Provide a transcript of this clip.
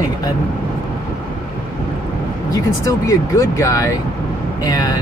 And you can still be a good guy and